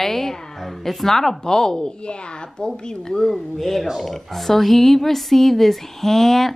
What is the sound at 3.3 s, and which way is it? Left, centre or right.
Speech, centre.